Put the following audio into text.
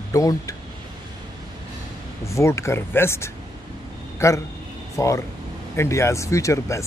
Don't vote कर waste, कर for India's future best.